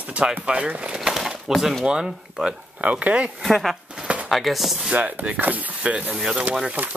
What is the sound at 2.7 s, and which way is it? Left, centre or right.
Speech, right.